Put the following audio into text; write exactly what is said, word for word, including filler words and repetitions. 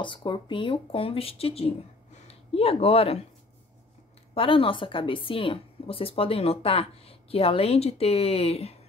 Nosso corpinho com vestidinho. E agora, para a nossa cabecinha, vocês podem notar que além de ter